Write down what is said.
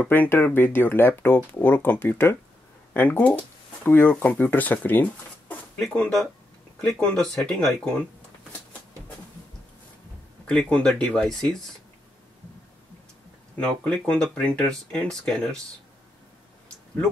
Printer with your laptop or computer and go to your computer screen. Click on the setting icon. Click on the devices. Now click on the printers and scanners. Look.